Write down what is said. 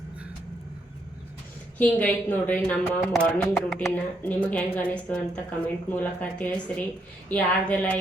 ಹಿಂಗೈತೆ ನೋಡ್ರಿ ನಮ್ಮ ಮಾರ್ನಿಂಗ್ ರುಟೀನ. ನಿಮಗೆ ಹೆಂಗೆ ಅನಿಸ್ತು ಅಂತ ಕಮೆಂಟ್ ಮೂಲಕ ತಿಳಿಸ್ರಿ. ಯಾರ್ದೆಲ್ಲ.